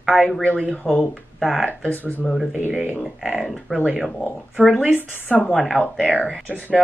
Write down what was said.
I really hope that this was motivating and relatable for at least someone out there. Just know